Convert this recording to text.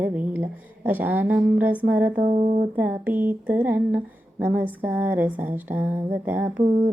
अशा नम्र स्मरतो त्या पितरांना नमस्कार साष्टांग त्या.